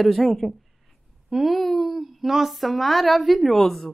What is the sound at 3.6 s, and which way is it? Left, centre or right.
Speech, centre.